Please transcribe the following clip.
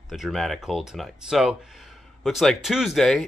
The dramatic cold tonight. So looks like Tuesday